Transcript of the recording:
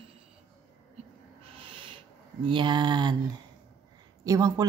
Yan. Iwan ko.